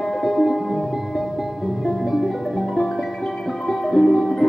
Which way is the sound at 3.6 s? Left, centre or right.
Centre.